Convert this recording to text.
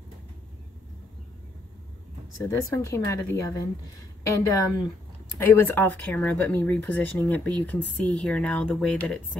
So this one came out of the oven, and it was off camera, but me repositioning it, but you can see here now the way that it's